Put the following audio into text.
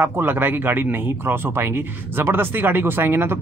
आपको लग रहा है कि गाड़ी नहीं क्रॉस हो पाएंगी, ज़बरदस्ती गाड़ी घुसाएंगे ना तो।